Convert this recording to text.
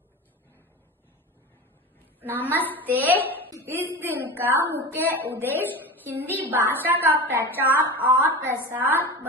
नमस्ते। इस दिन का मुख्य उद्देश्य हिंदी भाषा का प्रचार और प्रसार।